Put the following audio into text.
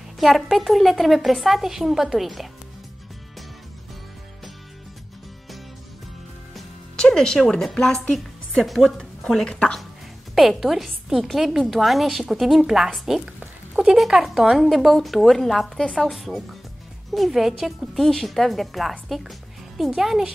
Iar peturile trebuie presate și împăturite. Ce deșeuri de plastic se pot colecta? Peturi, sticle, bidoane și cutii din plastic, cutii de carton, de băuturi, lapte sau suc, ghivece, cutii și tăvi de plastic, ligheane și